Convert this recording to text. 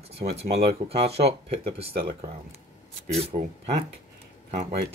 So I went to my local card shop, picked up a Stellarcrown. Beautiful pack. Can't wait